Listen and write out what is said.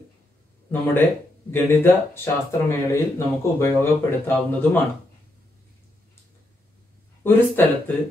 നമ്മുടെ ഗണിത ശാസ്ത്രമേളയിൽ നമുക്ക് ഉപയോഗപ്പെടുത്താവുന്നതുമാണ്. ഒരു സ്ഥലത്ത്